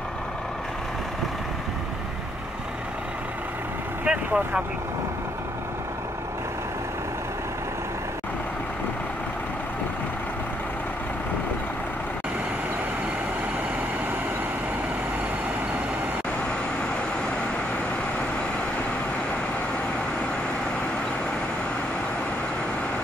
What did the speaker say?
10-4, copy.